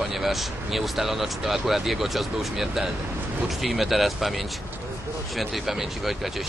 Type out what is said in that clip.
Ponieważ nie ustalono, czy to akurat jego cios był śmiertelny. Uczcijmy teraz pamięć świętej pamięci Wojtka Cieślika.